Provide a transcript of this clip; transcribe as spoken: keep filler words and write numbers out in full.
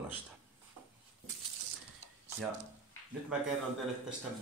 Ja nyt mä kerron teille tästä.